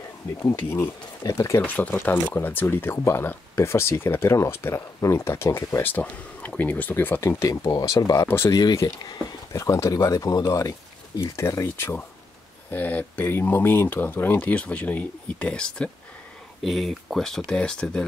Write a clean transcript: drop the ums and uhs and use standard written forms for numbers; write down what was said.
Dei puntini è perché lo sto trattando con la zeolite cubana per far sì che la peronospora non intacchi anche questo. Quindi questo qui ho fatto in tempo a salvare. Posso dirvi che per quanto riguarda i pomodori, il terriccio per il momento, naturalmente io sto facendo i test, e questo test